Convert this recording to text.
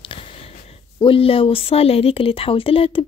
والصالة هذيك اللي تحولت لها.